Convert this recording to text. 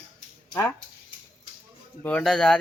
Bonda.